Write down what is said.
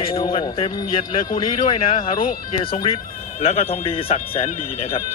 ดูกันเต็มเหยียดเลยคู่นี้ด้วยนะฮารุเกียรติทรงฤทธิ์แล้วก็ทองดีศักดิ์แสนดีนะครับ